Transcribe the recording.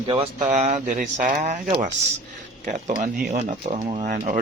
Gawas ta diri sa gawas. Kay atong anhion ato ang mga.